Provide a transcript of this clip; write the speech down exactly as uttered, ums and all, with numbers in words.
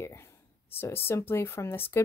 Here. So simply from this good